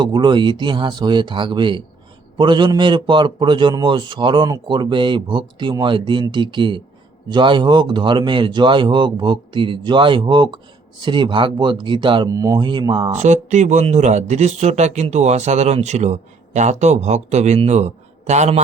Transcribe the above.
গুলো ইতিহাস হয়ে থাকবে। প্রজন্মের পর প্রজন্ম স্মরণ করবে এই ভক্তিময় দিনটিকে। জয় হোক ধর্মের, জয় হোক ভক্তির, জয় হোক শ্রী ভাগবত গীতার মহিমা। সত্যি বন্ধুরা, দৃশ্যটা কিন্তু অসাধারণ ছিল। এত ভক্তবৃন্দ, তার।